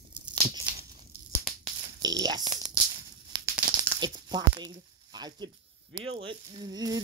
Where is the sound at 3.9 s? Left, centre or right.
Centre.